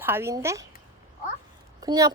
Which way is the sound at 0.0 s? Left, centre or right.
Centre.